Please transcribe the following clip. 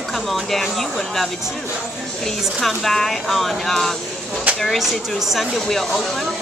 Come on down, you will love it too. Please come by on Thursday through Sunday. We are open.